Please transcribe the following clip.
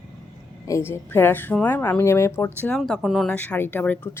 এই যে ফেরার সময় আমি নেমে পড়ছিলাম, তখন ওনার শাড়িটা আবার একটু।